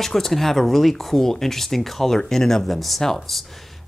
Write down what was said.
Quartz can have a really cool, interesting color in and of themselves.